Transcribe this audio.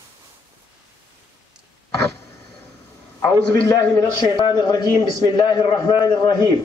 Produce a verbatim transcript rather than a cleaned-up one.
أعوذ بالله من الشيطان الرجيم. بسم الله الرحمن الرحيم.